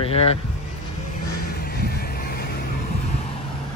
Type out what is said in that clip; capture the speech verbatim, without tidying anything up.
Here.